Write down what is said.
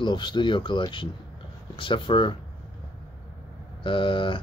Meatloaf Studio Collection, except for.